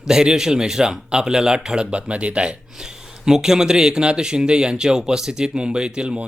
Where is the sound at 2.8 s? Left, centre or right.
Centre.